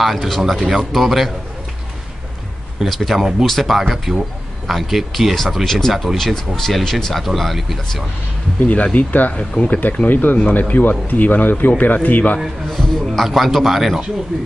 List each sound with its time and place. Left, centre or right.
0.0 s speech: centre
2.8 s speech: centre
3.2 s speech: centre
3.4 s speech: centre
8.9 s speech: left
9.3 s speech: left
9.7 s speech: left
12.7 s speech: centre
13.2 s speech: centre